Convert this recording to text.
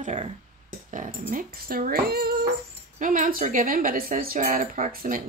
Butter. Give that a mix-a-roo. No amounts are given, but it says to add approximately